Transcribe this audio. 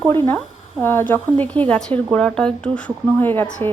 করি না, যখন দেখি গাছের গোড়াটা একটু শুকনো হয়ে গেছে।